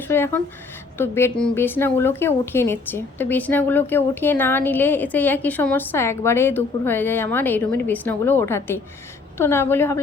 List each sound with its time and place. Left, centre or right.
0.1 s a woman's voice: centre